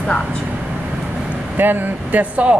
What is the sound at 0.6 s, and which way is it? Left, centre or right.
Vehicle, centre.